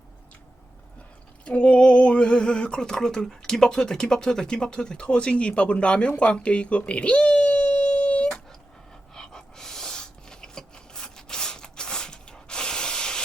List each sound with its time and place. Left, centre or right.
1.5 s speech: left
9.1 s dog: centre